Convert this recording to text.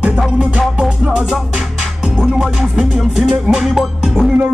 Better unu talk about Plaza. Unu a use me name fi make money, but unu no.